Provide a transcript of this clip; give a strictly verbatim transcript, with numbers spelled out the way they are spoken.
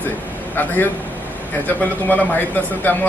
आहे. आता हे ह्याच्या पहिले तुम्हाला माहीत नसेल, त्यामुळे.